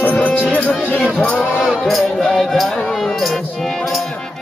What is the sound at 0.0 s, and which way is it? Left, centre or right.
Music, left.